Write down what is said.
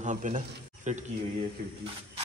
यहाँ पे ना फिट की हुई है खिड़की।